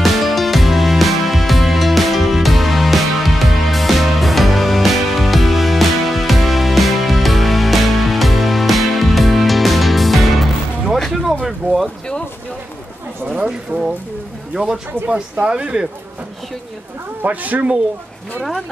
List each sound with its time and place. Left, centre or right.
0.0 s music: centre
11.4 s boat: centre
13.3 s clip-clop: centre
14.5 s speech: centre
17.2 s speech: right